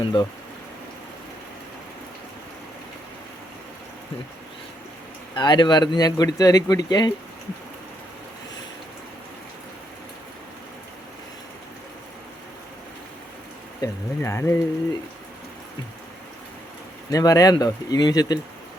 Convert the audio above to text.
ഉണ്ടോ? ആര് പറഞ്ഞു ഞാൻ കുടിച്ചവരെ കുടിക്കാൻ? എന്നാ ഞാൻ പറയാനുണ്ടോ ഈ നിമിഷത്തിൽ?